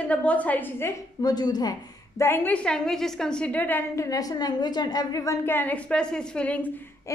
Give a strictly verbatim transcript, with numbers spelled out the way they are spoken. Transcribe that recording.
अंदर बहुत सारी चीज़ें मौजूद हैं। The English language is considered an international language and everyone can express his feelings.